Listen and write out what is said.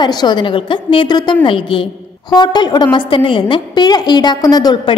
പരിശോധനകൾക്ക് നേതൃത്വം നൽകി. ഹോട്ടൽ ഉടമസ്ഥനിൽ നിന്ന് പിഴ ഈടാക്കുന്നതുൾപ്പെടെ.